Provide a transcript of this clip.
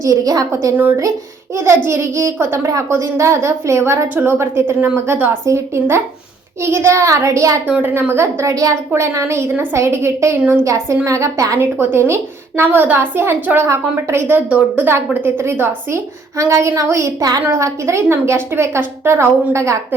ಜೀರಿಗೆ ಹಾಕೋತೇನೆ ನೋಡ್ರಿ. ಇದು ಜೀರಿಗೆ ಕೊತ್ತಂಬರಿ ಹಾಕೋದ್ರಿಂದ ಅದು ಫ್ಲೇವರ್ ಚಲೋ ಬರ್ತೈತ್ರಿ ನಮಗೆ ದೋಸೆ ಹಿಟ್ಟಿಂದ. ಈಗ ಇದು ರೆಡಿ ಆಯ್ತು ನೋಡ್ರಿ ನಮಗೆ. ರೆಡಿ ಆದ ಕೂಡ ನಾನು ಇದನ್ನ ಸೈಡ್ಗೆ ಇಟ್ಟು ಇನ್ನೊಂದು ಗ್ಯಾಸಿನ ಮ್ಯಾಗ ಪ್ಯಾನ್ ಇಟ್ಕೋತೇನಿ. ನಾವು ದೋಸೆ ಹಂಚೊಳಗೆ ಹಾಕೊಂಡ್ಬಿಟ್ರೆ ಇದು ದೊಡ್ಡದಾಗ್ಬಿಡ್ತೈತ್ರಿ ದೋಸೆ. ಹಾಗಾಗಿ ನಾವು ಈ ಪ್ಯಾನ್ ಒಳಗೆ ಹಾಕಿದ್ರೆ ಇದು ನಮ್ಗೆ ಎಷ್ಟು ಬೇಕು ಅಷ್ಟು ರೌಂಡಾಗಿ ಆಗ್ತೈತಿ.